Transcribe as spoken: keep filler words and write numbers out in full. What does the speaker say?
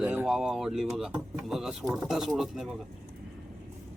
लय वावा आवडली बघा बघा, सोडता सोडत नाही बघा.